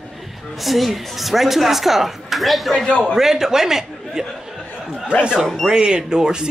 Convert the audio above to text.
See, it's right to his car. Red door. Red door. Red door. Wait a minute. Yeah. That's a red door.